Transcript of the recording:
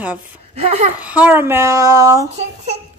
Have caramel.